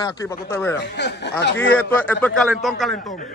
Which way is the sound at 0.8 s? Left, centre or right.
Left.